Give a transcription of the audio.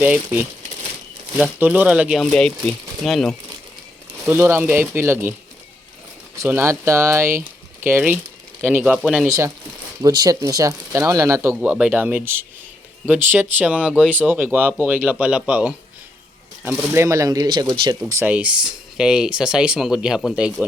VIP. Lah, tulo ra lagi ang VIP. Ngano? Tulo ra ang VIP lagi. So naatay carry kani, gwapo na ni siya. Good shit ni siya. Tanawon lang nato wa by damage. Good shit siya, mga guys, oh, kay gwapo kay lapa-lapa oh. Ang problema lang, dili siya good shit og size. Kay sa size man gud gihapon tay.